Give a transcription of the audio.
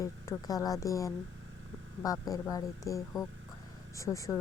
একটু খেলা দিয়েন, বাপের বাড়িতে হোক শ্বশুর।